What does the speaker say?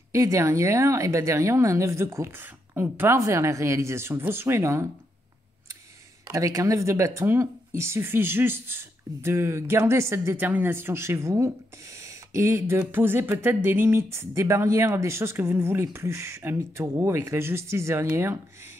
Et derrière, eh ben derrière, on a un 9 de coupe. On part vers la réalisation de vos souhaits, là. Hein. Avec un 9 de bâton, il suffit juste de garder cette détermination chez vous et de poser peut-être des limites, des barrières, des choses que vous ne voulez plus, amis taureau, avec la justice derrière.